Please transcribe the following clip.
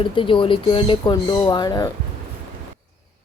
എടുത്ത് ജോലിക്ക് വേണ്ടി കൊണ്ടുപോവാണ്.